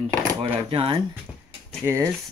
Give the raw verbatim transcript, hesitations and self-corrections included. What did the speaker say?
What I've done is